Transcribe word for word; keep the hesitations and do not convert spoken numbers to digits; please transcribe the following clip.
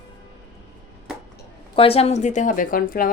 কয় চামচ দিতে হবে কর্নফ্লাওয়ার?